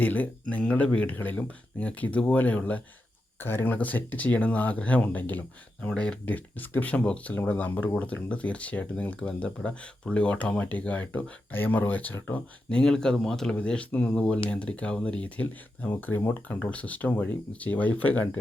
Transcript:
ഇതിൽ നിങ്ങളുടെ വീടുകളിലും നിങ്ങൾക്ക് ഇതുപോലെയുള്ള കാര്യങ്ങളൊക്കെ സെറ്റ് ചെയ്യണമെന്ന് ആഗ്രഹമുണ്ടെങ്കിലും നമ്മുടെ ഡിസ്ക്രിപ്ഷൻ ബോക്സിൽ നമ്മുടെ നമ്പർ കൊടുത്തിട്ടുണ്ട്. തീർച്ചയായിട്ടും നിങ്ങൾക്ക് ബന്ധപ്പെടാം. പുള്ളി ഓട്ടോമാറ്റിക്കായിട്ടോ ടൈമർ വെച്ചിട്ടോ നിങ്ങൾക്കത് മാത്രമല്ല വിദേശത്ത് നിന്ന് പോലും നിയന്ത്രിക്കാവുന്ന രീതിയിൽ നമുക്ക് remote control system വഴി വൈഫൈ കണക്ട്.